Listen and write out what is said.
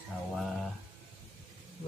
Sawah.